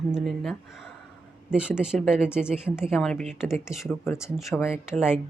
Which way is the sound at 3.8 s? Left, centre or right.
Centre.